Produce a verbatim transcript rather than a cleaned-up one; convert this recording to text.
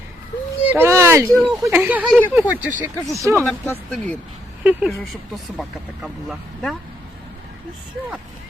Ні, Ральфік. Його хоч тягай, як хочеш. Я кажу, що вона пластилін. Кажу, щоб то собака така була. Да? Ну що ти?